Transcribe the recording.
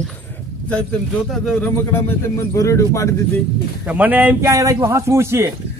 સાહેબ, તમે જોતા જાવ રમકડામાં તમે મને ભરોડું પાડી દીધી. તો મને એમ ક્યાં રાખ્યું હાસવું છે.